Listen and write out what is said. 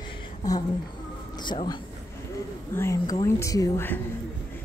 So I am going to